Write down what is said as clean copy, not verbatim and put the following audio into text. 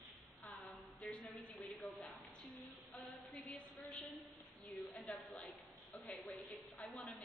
There's no easy way to go back to a previous version. You end up like, okay, wait, if I want to